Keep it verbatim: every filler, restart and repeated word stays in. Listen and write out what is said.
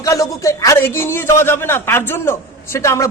সংখ্যালঘুকে আর এগিয়ে নিয়ে যাওয়া যাবে না তার জন্য সেটা আমরা।